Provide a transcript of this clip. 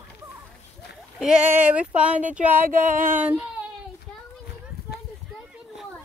Yay, we found the dragon. Yay, going to find the second one.